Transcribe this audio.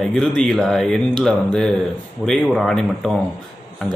இறுதியில் எண்டில் வந்து ஒரே ஒரு ஆணி மட்டும் அங்கே.